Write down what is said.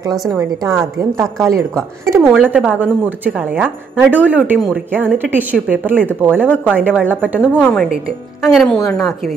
ക്ലോസിന് വേണ്ടിയിട്ട് ആദ്യം തക്കാളി എടുക്കുക. എന്നിട്ട് മുകളിലത്തെ ഭാഗം ഒന്ന് മുറിച്ച് കളയുക, നടുവിലോട്ടി മുറിക്കുക. എന്നിട്ട് ടിഷ്യൂ പേപ്പറിൽ ഇതുപോലെ വെക്കുക, അതിന്റെ വെള്ളപ്പറ്റൊന്ന് പോകാൻ വേണ്ടിയിട്ട്. അങ്ങനെ മൂന്നെണ്ണം ആക്കി.